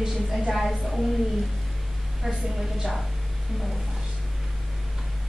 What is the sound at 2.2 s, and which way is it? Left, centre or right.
Speech, centre.